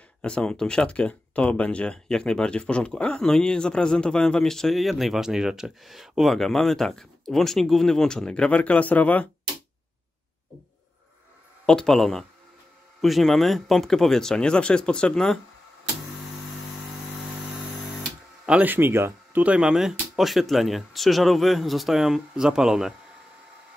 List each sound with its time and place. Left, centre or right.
0.2 s speech: centre
11.6 s speech: centre
18.4 s a sound: centre
18.7 s speech: right
19.4 s speech: centre